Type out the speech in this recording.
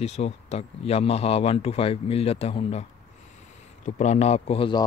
3500 तक यामाहा 125 मिल जाता है होंडा। तो पुराना आपको 1000।